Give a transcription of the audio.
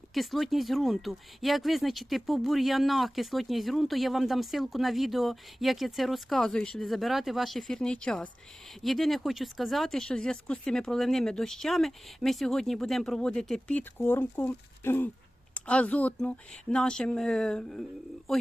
Кислотність ґрунту. Як визначити по бур'янах кислотність ґрунту, я вам дам ссылку на відео, як я це розказую, щоб не забирати ваш ефірний час. Єдине хочу сказати, що в зв'язку з цими проливними дощами ми сьогодні будемо проводити підкормку азотну нашим.